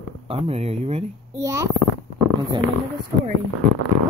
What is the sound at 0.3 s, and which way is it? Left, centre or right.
Speech, centre.